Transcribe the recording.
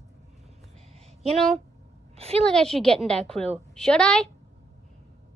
You know, I feel like I should get in that crew. Should I?